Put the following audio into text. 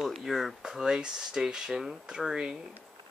Your PlayStation 3.